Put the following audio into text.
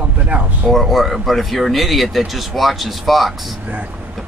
Something else. But if you're an idiot that just watches Fox, Exactly. The